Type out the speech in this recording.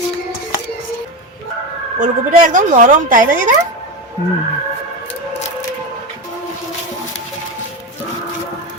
ওলকপিটা একদম নরম, তাই না দিদা? হুম।